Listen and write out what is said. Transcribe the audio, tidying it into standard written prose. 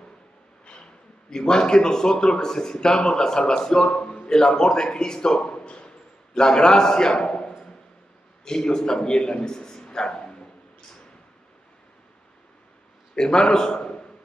Igual que nosotros necesitamos la salvación, el amor de Cristo, la gracia, ellos también la necesitan. Hermanos,